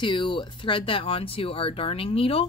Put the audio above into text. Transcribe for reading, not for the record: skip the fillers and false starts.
To thread that onto our darning needle.